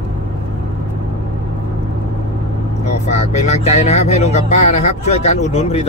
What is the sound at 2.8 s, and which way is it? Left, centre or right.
Speech, left.